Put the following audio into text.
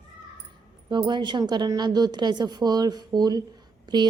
भगवान शंकरांना धोत्र्याचं फळ, फूल प्रिय.